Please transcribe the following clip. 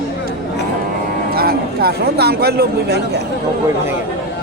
Customer দাম করে 90 ভেঙে। 90 ভেঙে।